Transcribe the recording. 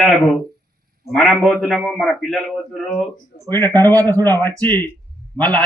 మనం పోతున్నాము, మన పిల్లలు పోతున్నారు. పోయిన తర్వాత కూడా వచ్చి మళ్ళీ.